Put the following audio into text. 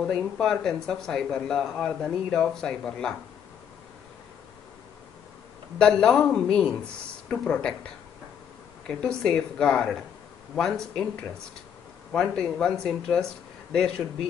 The importance of Cyberlaw or the need of Cyberlaw. The law means to protect, okay, to safeguard one's interest. One's interest, there should be